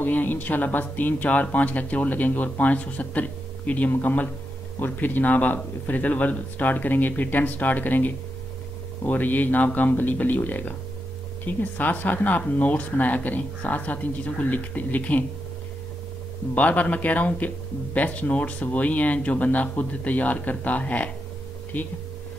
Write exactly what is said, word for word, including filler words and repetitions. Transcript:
गए हैं। इंशाल्लाह बस तीन चार पाँच लेक्चर और लगेंगे और पाँच सौ सत्तर ईडियम मुकम्मल। और फिर जनाब आप phrasal verb start करेंगे, फिर टेंस स्टार्ट करेंगे और ये जनाब काम बली बली हो जाएगा। ठीक है, साथ साथ ना आप नोट्स बनाया करें, साथ साथ इन चीज़ों को लिखते लिखें। बार बार मैं कह रहा हूँ कि बेस्ट नोट्स वही हैं जो बंदा खुद तैयार करता है। ठीक है।